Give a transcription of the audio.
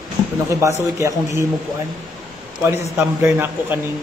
Ano ko baso kaya akong gihimo kuan. Kuan sa tumbler na ako kaning.